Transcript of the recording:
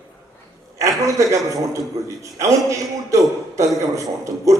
এখনো তাকে আমরা সমর্থন করে দিচ্ছি, এমনকি এই মুহূর্তেও তাদেরকে আমরা সমর্থন করছি।